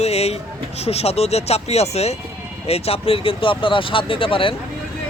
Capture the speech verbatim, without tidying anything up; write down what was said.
এই সুস্বাদু যে চাপড়ি আছে, এই চাপড়ির কিন্তু আপনারা স্বাদ নিতে পারেন।